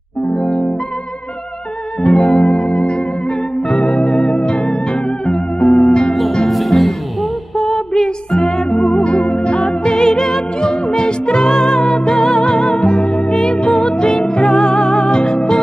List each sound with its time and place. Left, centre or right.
0.3 s music: centre
2.0 s music: centre
6.3 s music: centre